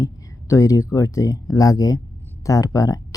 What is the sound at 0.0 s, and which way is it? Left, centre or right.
Speech, left.